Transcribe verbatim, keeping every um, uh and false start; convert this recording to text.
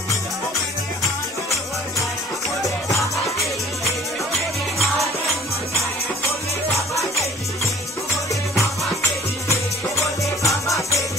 (no speech)